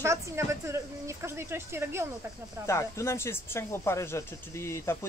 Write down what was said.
Nawet nie w każdej części regionu tak naprawdę. Tak, tu nam się sprzęgło parę rzeczy, czyli ta płyta.